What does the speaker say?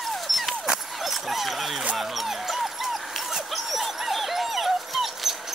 Jsou červený, ne, hlavně.